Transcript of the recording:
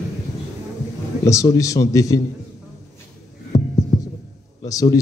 La solution définie. La solution.